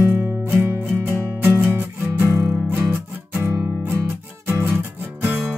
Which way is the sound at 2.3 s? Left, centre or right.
Right.